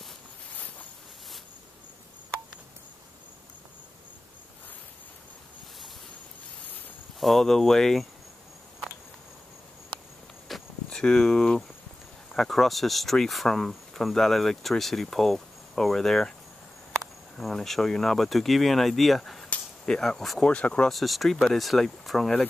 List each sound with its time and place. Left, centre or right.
7.2 s speech: centre
10.5 s cricket: centre
12.4 s speech: centre
17.4 s speech: centre
20.4 s speech: left
20.9 s speech: centre